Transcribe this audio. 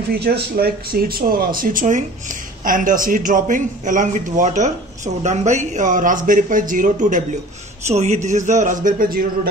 Features like seed sowing and seed dropping along with water. So done by Raspberry Pi Zero 2W. So here this is the Raspberry Pi Zero 2W.